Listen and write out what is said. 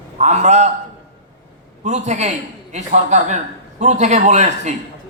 আমরা শুরু থেকেই এই সরকারকে শুরু থেকে বলে এসেছি।